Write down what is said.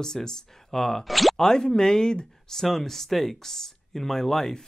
Vocês. I've made some mistakes in my life.